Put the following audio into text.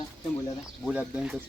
કેમ બોલ્યા હતા? બોલ્યા જ નહીં.